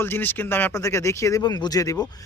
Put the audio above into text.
জিনিস কিন্তু আমি আপনাদেরকে দেখিয়ে দেবো এবং বুঝিয়ে দিব।